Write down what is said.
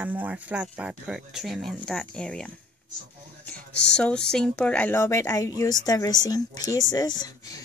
More flat bar trim in that area. So simple, I love it. I use the resin pieces.